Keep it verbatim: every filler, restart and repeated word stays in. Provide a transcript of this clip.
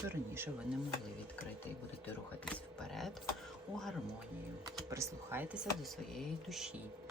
Раніше ви не могли відкрити, і будете рухатись вперед у гармонію. Прислухайтеся до своєї душі.